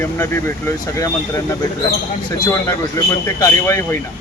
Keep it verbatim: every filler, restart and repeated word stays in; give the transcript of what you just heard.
एमना बी भेटलोय, सगळ्या मंत्र्यांना भेटलोय, सचिवांना भेटलोय, पण ते कार्यवाही होईना.